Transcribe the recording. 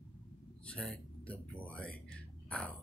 Check the boy out.